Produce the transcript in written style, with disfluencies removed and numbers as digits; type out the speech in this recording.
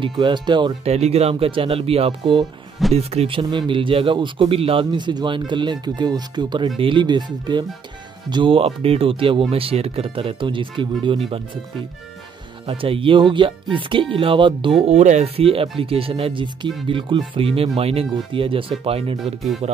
Request है। और Telegram का चैनल भी आपको डिस्क्रिप्शन में मिल जाएगा, उसको भी लाजमी से ज्वाइन कर लें, क्योंकि उसके ऊपर डेली बेसिस पे जो अपडेट होती है वो मैं शेयर करता रहता हूँ, जिसकी वीडियो नहीं बन सकती। अच्छा, ये हो गया। इसके अलावा दो और ऐसी एप्लीकेशन है जिसकी बिल्कुल फ्री में माइनिंग होती है, जैसे पाई नेटवर्क के ऊपर।